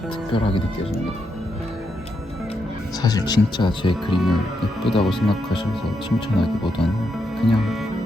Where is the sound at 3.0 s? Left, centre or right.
Centre.